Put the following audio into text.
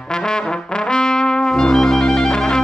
(no speech)